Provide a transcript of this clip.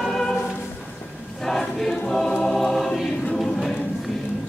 Sag mir, wo die Blumen sind.